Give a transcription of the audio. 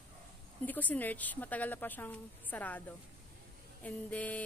Hindi ko sinearch, matagal na pa siyang sarado. And then,